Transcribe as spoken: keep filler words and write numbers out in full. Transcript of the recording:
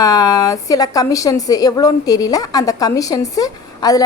சில கமிஷன்ஸு எவ்வளோன்னு தெரியல, அந்த கமிஷன்ஸு அதில்.